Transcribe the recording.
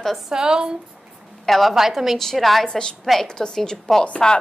Hidratação. Ela vai também tirar esse aspecto assim de pó, sabe?